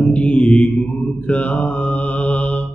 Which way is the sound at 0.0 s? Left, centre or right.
Left.